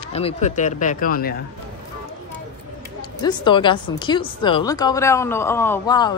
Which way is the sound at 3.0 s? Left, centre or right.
Centre.